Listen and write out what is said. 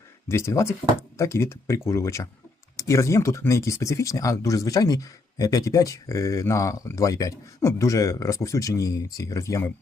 220, так і від прикурювача. І роз'єм тут не якийсь специфічний, а дуже звичайний 5,5 на 2,5. Ну, дуже розповсюджені ці роз'єми.